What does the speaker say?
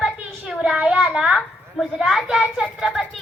शिवरायाला, मुजरा त्या छत्रपती.